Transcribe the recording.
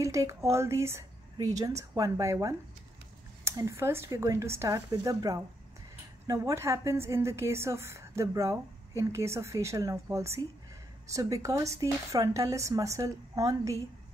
We'll take all these regions one by one, and first we're going to start with the brow. Now what happens in the case of the brow in case of facial nerve palsy? So because the frontalis muscle on the